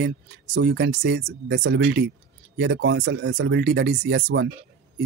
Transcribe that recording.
So you can say the solubility here, the solubility, that is S1.